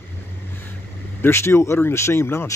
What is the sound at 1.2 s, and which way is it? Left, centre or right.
Speech, left.